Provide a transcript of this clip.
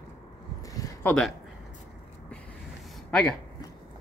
Hold that. Micah.